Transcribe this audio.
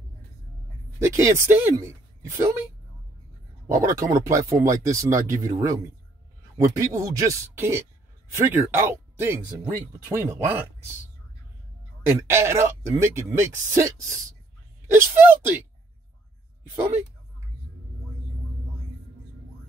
They can't stand me. You feel me? Why would I come on a platform like this and not give you the real me? When people who just can't figure out things and read between the lines and add up and make it make sense, it's filthy. You feel me?